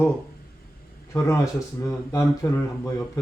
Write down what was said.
결혼하셨으면 남편을 한번 옆에.